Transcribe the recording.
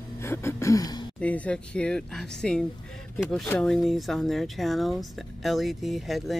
These are cute. I've seen people showing these on their channels, the LED headlamp.